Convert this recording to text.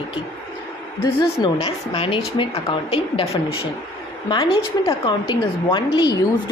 Making. This is known as management accounting definition. Management accounting is only used